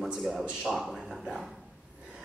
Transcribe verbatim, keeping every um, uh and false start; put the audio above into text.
Months ago. I was shocked when I found out.